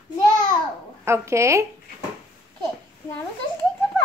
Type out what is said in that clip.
No. Okay. Okay, now we're going to take the